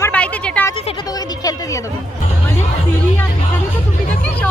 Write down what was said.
আমার বাড়িতে যেটা আছে সেটা তোকে খেলতে দিয়ে দেবো। মানে সিরিয়াস, এখানে তো টুকিটাকি।